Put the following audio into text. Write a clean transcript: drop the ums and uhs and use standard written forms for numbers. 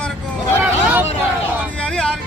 వరకు. చేయాలి.